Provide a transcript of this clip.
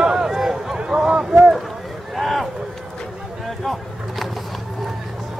Go.